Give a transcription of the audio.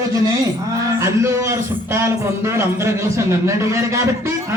రోజుని అల్లు వారు చుట్టాలు బంధువులు అందరూ కలిసి నన్ను అడిగారు కాబట్టి.